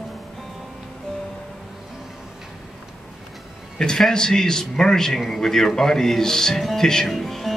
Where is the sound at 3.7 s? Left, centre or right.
Centre.